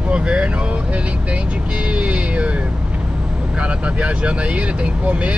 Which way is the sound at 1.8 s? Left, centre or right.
Right.